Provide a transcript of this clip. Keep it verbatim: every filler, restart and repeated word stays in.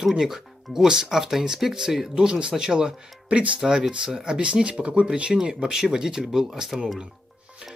Сотрудник Госавтоинспекции должен сначала представиться, объяснить, по какой причине вообще водитель был остановлен.